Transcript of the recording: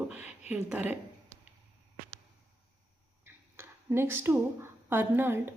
ಹೇಳ್ತಾರೆ. Next Arnold.